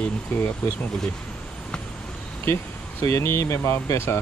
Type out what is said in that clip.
Ke apa semua boleh. Okay, so yang ni memang best lah.